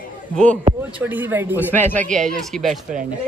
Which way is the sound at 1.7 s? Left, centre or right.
Centre.